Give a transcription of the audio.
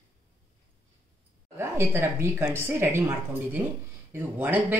ಈ ಥರ ಬೀಕ್ ಅಂಟಿಸಿ ರೆಡಿ ಮಾಡ್ಕೊಂಡಿದ್ದೀನಿ. ಇದು ಒಣಗಬೇಕು.